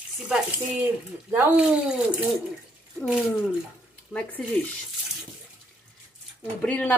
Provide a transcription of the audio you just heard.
Se dá um, como é que se diz? Um brilho na